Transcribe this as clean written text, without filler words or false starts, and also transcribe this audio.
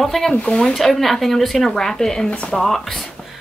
Don't think I'm going to open it. I think I'm just going to wrap it in this box.